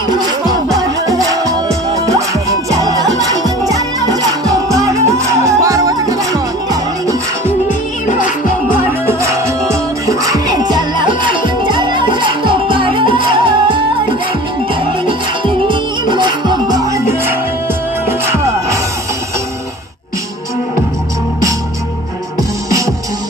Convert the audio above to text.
মস্ত বড়। জ্বালাও আগুন, জ্বালাও যত পারো, ডার্লিং, তুমি মস্ত বড়। আরে জ্বালাও আগুন, জ্বালাও যত পারো, ডার্লিং, ডার্লিং, তুমি মস্ত বড়।